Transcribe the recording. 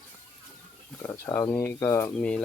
ก็เช้านี้ก็มี